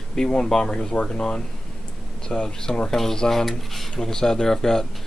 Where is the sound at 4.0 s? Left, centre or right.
Centre.